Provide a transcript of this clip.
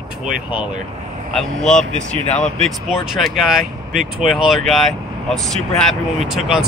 Toy Hauler. I love this unit. I'm a big Sportruck guy, big toy hauler guy. I was super happy when we took on